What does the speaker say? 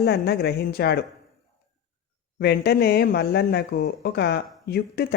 మల్లన్న గ్రహించాడు. వెంటనే మల్లన్నకు ఒక యుక్తి.